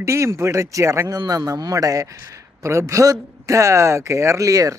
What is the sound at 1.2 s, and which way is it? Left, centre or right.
A man's voice, right.